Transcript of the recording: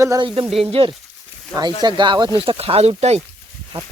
जरा एकदम डेंजर. आईच्या गावात नुसतं खाज उठताय. हा.